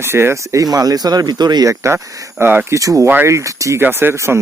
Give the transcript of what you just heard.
শেষ। এই মালনীছড়ার ভিতরেই একটা কিছু ওয়াইল্ড টি গাছের।